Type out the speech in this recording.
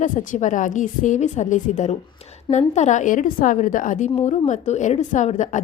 ಸಚಿವರಾಗಿ ಸೇವೆ ಸಲ್ಲಿಸಿದರು. ನಂತರ 2013 ಮತ್ತು 2000.